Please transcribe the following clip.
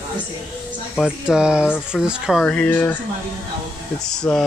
But for this car here, it's